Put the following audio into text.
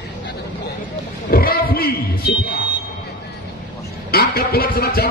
Rafli Supra angkat bola di sana.